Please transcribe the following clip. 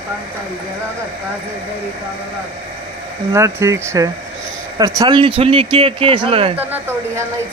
काम चल जाएगा घर का से डेयरी का वाला। ना ठीक से। और छलनी छुलनी के केस लगाए? तो ना तोड़ी है नहीं।